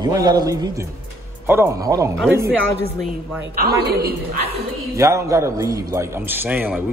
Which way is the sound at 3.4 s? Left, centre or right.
Right.